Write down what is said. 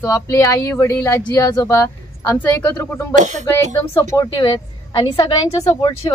आपले आई वडील, आजी आजोबा, आमचं एकत्र कुटुंब सगळे एकदम सपोर्टिव्ह आहेत आणि सगळ्यांच्या सपोर्ट शिवाय.